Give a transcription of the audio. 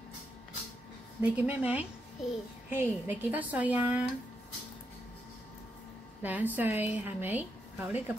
你叫咩名？嘿，你幾多歲啊？2歲係咪？好，呢個。